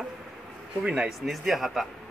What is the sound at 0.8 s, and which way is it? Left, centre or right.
Speech, centre.